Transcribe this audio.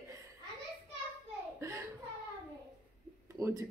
Un